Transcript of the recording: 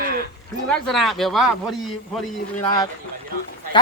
คือลักษณะแบบว่าพอดีพอดีเวลา